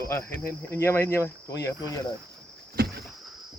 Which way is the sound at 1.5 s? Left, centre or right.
Left.